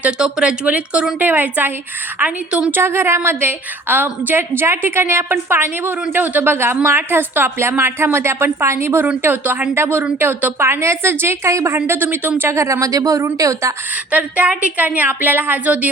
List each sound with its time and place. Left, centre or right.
0.2 s speech: centre
1.2 s a woman's voice: right
2.1 s a woman's voice: right
2.8 s a woman's voice: right
3.2 s a woman's voice: right
9.4 s a woman's voice: right
9.7 s a woman's voice: right
11.9 s a woman's voice: right
12.5 s a woman's voice: right
14.1 s a woman's voice: right
15.6 s speech: right